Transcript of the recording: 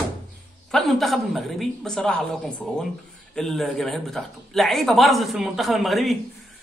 فالمنتخب المغربي بصراحة الله يكون في عون الجماهير بتاعته. لعيبة برزت في المنتخب المغربي.